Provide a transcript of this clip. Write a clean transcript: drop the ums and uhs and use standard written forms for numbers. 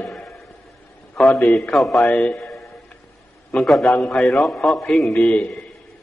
พอดีดเข้าไป มันก็ดังไพเราะเพราะพิ้งดี